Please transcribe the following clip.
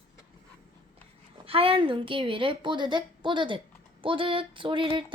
하얀 눈길 위를 뽀드득 뽀드득 뽀드득 소리를.